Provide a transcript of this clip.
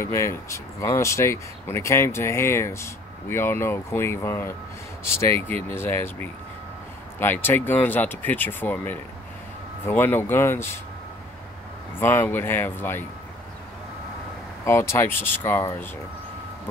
Man, Von stayed, when it came to hands, we all know Queen Von stayed getting his ass beat. Like, take guns out the picture for a minute. If there wasn't no guns, Von would have, like, all types of scars and